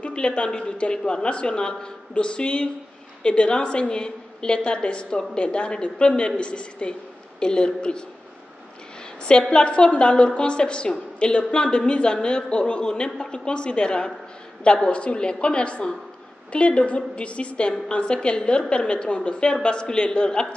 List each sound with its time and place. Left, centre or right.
0.0 s a woman's voice: centre
9.5 s a woman's voice: left